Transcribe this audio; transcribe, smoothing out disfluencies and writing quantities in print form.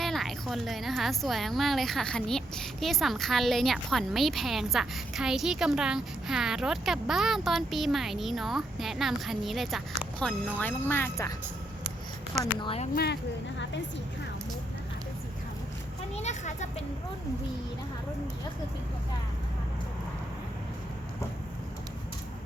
หลายคนเลยนะคะ สวยมากๆเลยค่ะคันนี้ที่สำคัญเลยเนี่ยผ่อนไม่แพงจ้ะใครที่กำลังหารถกลับบ้านตอนปีใหม่นี้เนาะแนะนำคันนี้เลยจ้ะผ่อนน้อยมากๆจ้ะ ผ่อนน้อยมากๆเลยนะคะ เป็นสีขาวมุกนะคะ เป็นสีขาวมุกคันนี้นะคะจะเป็นรุ่น V นะคะ รุ่น V ก็คือเป็นตัวกลางนะคะเป็นตัวกลาง